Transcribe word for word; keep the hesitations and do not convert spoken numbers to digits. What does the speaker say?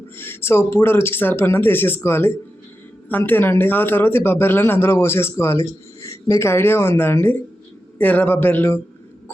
So ఉప్పు కూడా రుచికి సరిపడినంత వేసేసుకోవాలి. అంతేనండి. ఆ తర్వాత ఈ బొబ్బర్లను అందులో పోసేసుకోవాలి. మీకు ఐడియా ఉందా అండి ఎర్ర బొబ్బర్లు?